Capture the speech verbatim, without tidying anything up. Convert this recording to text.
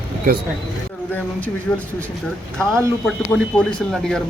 ఉదయం నుంచి విజువల్స్ చూసింటారు. కాళ్ళు పట్టుకొని పోలీసులను అడిగారు.